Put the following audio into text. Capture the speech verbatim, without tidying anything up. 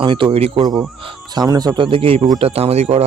আমি তৈরি করব। সামনের সপ্তাহ থেকে এই পুকুরটা তামাদি করা।